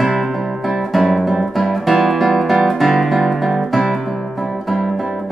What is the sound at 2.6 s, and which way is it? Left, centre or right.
Music, centre.